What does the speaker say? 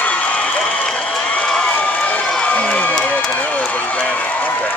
I wasn't earlier, but he ran a comeback.